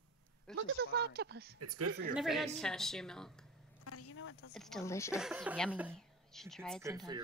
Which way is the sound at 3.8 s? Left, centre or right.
Left.